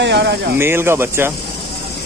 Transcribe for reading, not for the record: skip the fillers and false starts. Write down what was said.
Mail का बच्चा।